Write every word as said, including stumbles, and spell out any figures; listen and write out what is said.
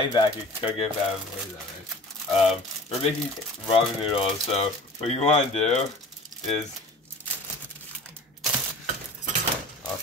Back at Cooking Bad Boys. Um, we're making ramen noodles, so what you want to do is